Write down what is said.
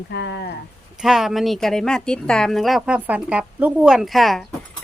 ค่ะ ค่ะมันนี่ก็ได้มาติดตามเรื่องเล่าวความฝันกับลุงอ้วนค่ะ